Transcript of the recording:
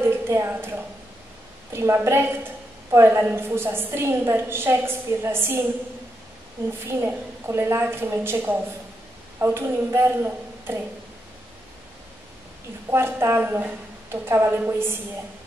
Del teatro. Prima Brecht, poi alla rinfusa Strindberg, Shakespeare, Racine, infine con le lacrime Cechov. Autunno-inverno 3. Il quarto anno toccava le poesie.